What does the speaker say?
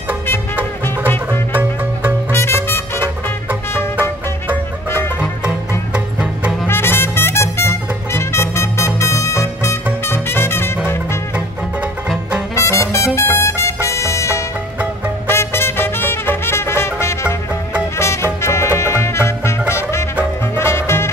(no speech)